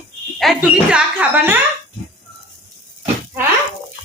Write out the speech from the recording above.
এই তুমি চা খাবা না? হ্যাঁ।